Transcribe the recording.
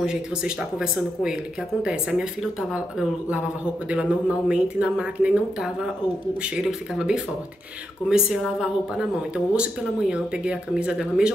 Gente, você está conversando com ele. O que acontece? A minha filha, eu lavava a roupa dela normalmente na máquina e não tava, o cheiro ele ficava bem forte. Comecei a lavar a roupa na mão. Então, hoje pela manhã, peguei a camisa dela mesmo.